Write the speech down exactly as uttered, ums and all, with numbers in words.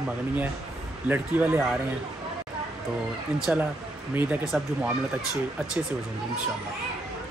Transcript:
मंगनी है, लड़की वाले आ रहे हैं, तो इंशाल्लाह उम्मीद है कि सब जो मामला अच्छे अच्छे से हो जाएंगे इंशाल्लाह।